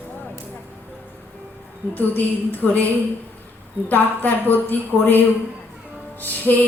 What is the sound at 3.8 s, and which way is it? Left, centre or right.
A woman's voice, left.